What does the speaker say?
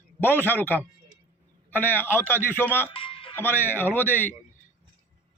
બહુ સારું કામ. અને આવતા દિવસોમાં અમારે હળવદે.